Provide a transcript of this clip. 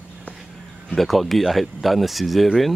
The corgi, I had done a cesarean.